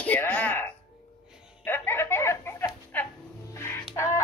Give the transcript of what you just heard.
Yeah.